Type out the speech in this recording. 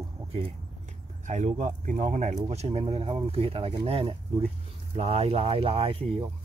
โอเค ใครรู้ก็พี่น้องคนไหนรู้ก็ช่วยเม้นต์มาด้วยนะครับว่ามันคือเห็ดอะไรกันแน่เนี่ยดูดิลายลายลายสี